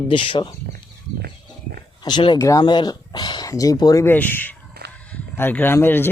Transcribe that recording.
উদ্দেশ্য। আসলে গ্রামের যে পরিবেশ আর গ্রামের যে।